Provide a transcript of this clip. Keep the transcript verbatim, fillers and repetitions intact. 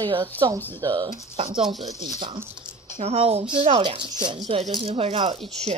这个粽子的绑粽子的地方，然后我们是绕两圈，所以就是会绕一圈。